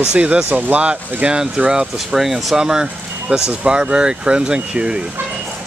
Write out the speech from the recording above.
You'll see this a lot again throughout the spring and summer. This is Barberry Crimson Cutie.